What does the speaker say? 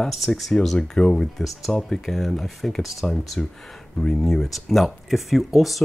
6 years ago with this topic, and I think it's time to renew it. Now, if you also